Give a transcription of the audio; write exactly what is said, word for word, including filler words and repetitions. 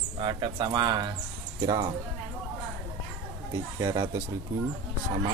Paket sama. Kira tiga ratus ribu sama.